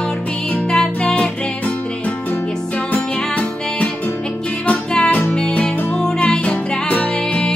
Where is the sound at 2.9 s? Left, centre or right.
Left.